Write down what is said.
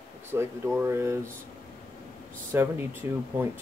Looks like the door is 72.2